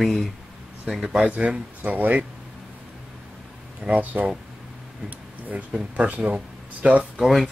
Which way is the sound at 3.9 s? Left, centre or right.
Right.